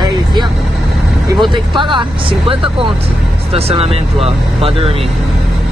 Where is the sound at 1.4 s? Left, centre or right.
Centre.